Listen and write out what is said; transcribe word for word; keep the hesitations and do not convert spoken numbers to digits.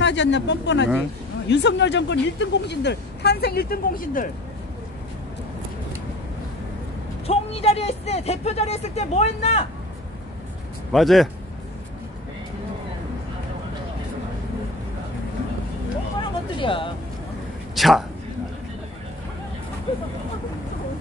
뻔하지 않나, 뻔뻔하지. 응. 어, 윤석열 정권 일 등 공신들, 탄생 일 등 공신들. 총리 자리에 있을 때, 대표 자리에 있을 때 뭐 했나? 맞아요. 뻔뻔한 것들이야. 자.